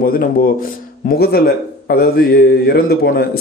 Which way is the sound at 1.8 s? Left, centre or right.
Left.